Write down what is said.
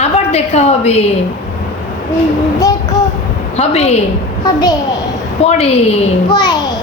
আবার দেখা হবে। দেখো। হবে। হবে। পরে। পরে।